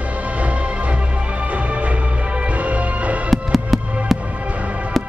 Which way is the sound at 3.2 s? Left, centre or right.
Centre.